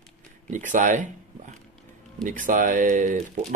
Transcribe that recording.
នេះខ្សែបាទនេះខ្សែពួក។